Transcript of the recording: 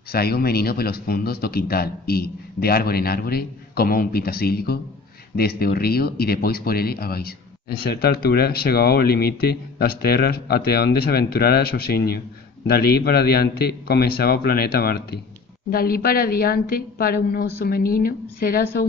Saíu o menino polos fundos do quintal e, de árbore en árbore, como un pintasílgo, desde o río e depois por ele abaixo. En certa altura chegou ao limite das terras até onde se aventurara soziño. Dalí para diante comezaba o planeta Marte. Dalí para diante, para o noso menino, será só.